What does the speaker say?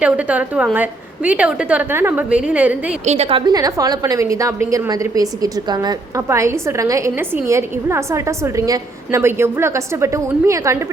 விட்டு துரத்துவாங்க. வீட்டை விட்டு துரத்துனா நம்ம வெளியில இருந்து இந்த கபிலனை ஃபாலோ பண்ண வேண்டியதான் அப்படிங்கிற மாதிரி பேசிக்கிட்டு இருக்காங்க. அப்போ ஐலி சொல்கிறாங்க, என்ன சீனியர் இவ்வளோ அசால்ட்டாக சொல்கிறீங்க, நம்ம எவ்வளோ கஷ்டப்பட்டு உண்மையை கண்டுபிடி.